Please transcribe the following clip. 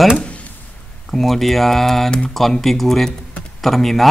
kemudian configure terminal.